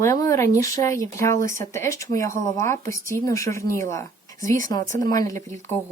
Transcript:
Проблемою раніше являлося те, що моя голова постійно жирніла. Звісно, це нормально для підліткового.